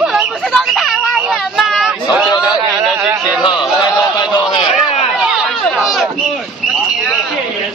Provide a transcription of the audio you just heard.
我们不是都是台湾人吗？我了解你的心情哈，拜托拜托嘿。